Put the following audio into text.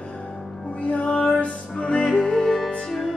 We are split in two.